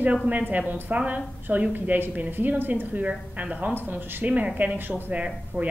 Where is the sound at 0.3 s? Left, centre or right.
Right.